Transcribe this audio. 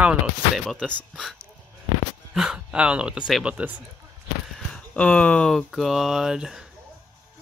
I don't know what to say about this. I don't know what to say about this. Oh, God.